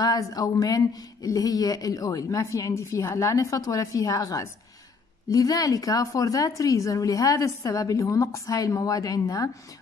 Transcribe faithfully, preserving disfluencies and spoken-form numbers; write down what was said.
أو من اللي هي ال oil، ما في عندي فيها لا نفط ولا فيها غاز. لذلك for that reason، ولهذا السبب اللي هو نقص هاي المواد عندنا.